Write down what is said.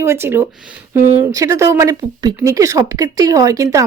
হয়েছিল সেটা তো মানে পিকনিকে সব ক্ষেত্রেই হয়, কিন্তু।